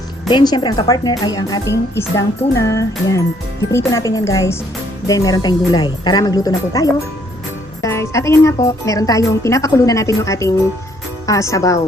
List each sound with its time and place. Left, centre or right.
0.3 s a woman's voice: centre